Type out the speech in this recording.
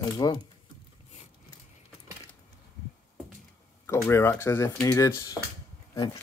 as well. Got rear access if needed.